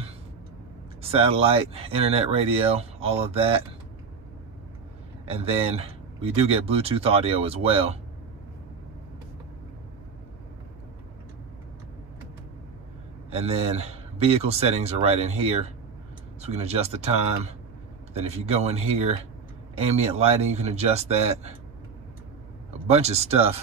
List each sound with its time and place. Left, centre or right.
1.0 s speech: centre
5.2 s speech: centre
13.3 s speech: centre
22.7 s speech: centre